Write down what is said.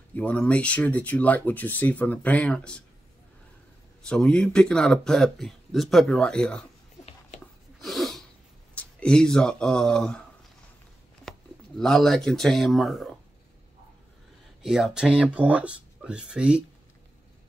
You want to make sure that you like what you see from the parents. So when you're picking out a puppy, this puppy right here, he's a lilac and tan merle. He have tan points on his feet.